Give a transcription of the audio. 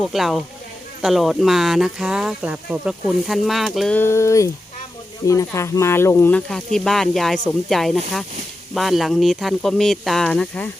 วกเรา ตลอดมานะคะกราบขอบพระคุณท่านมากเลย นี่นะคะ มาลงนะคะที่บ้านยายสมใจนะคะ บ้านหลังนี้ท่านก็เมตตานะคะ